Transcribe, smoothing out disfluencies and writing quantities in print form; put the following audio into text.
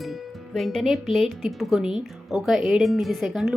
వెంటనే ప్లేట్ తిప్పుకొని ఒక 7-8 సెకండ్లు.